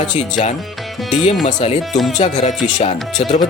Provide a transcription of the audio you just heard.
जान, DM मसाले तुमच्या घराची शान. छत्रपती.